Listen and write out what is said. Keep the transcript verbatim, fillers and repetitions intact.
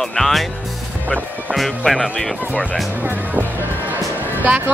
Nine, but I mean, we plan on leaving before then. Back.